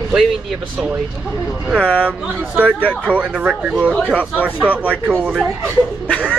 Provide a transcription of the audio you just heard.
What do you mean the other side? Don't get caught in the Rugby World Cup. I start by calling.